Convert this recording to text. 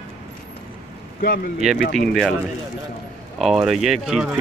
ये भी 3 रियाल में। और ये एक चीज़।